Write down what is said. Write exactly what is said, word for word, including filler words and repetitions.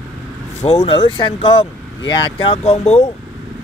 Phụ nữ sanh con và cho con bú.